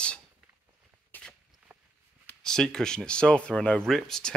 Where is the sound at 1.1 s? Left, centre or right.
Left.